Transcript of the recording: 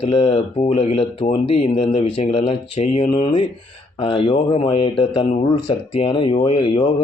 பூ உலகில் தோன்றி இந்தந்த விஷயங்களெல்லாம் செய்யணும்னு யோக மாயிட்ட தன் உள் சக்தியான யோக.